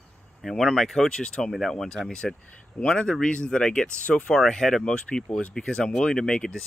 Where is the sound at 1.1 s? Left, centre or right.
Centre.